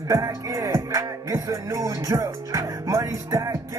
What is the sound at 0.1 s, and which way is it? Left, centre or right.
Music, right.